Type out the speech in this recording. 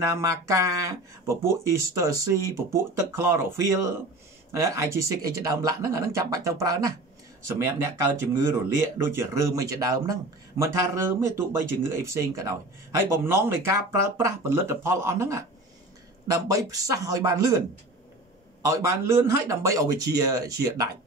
ម៉ាកា ពពួក Easter C ពពួកទឹក Chlorophyll IG6 អីជាដើមឡាក់ហ្នឹង អាហ្នឹងចាំបាច់ទៅប្រើណាស់សម្រាប់អ្នកកើតជំងឺរលាក ដូចជារើមអីជាដើមហ្នឹង។ មិនថារើមទេ ទោះបីជំងឺអីផ្សេងក៏ដោយ។ ហើយបំណងនៃការប្រើប្រាស់ផលិតផលអស់ហ្នឹង ដើម្បីផ្សះឲ្យបានលឿន ឲ្យបានលឿន ហើយដើម្បីឲ្យវាជាដាច់។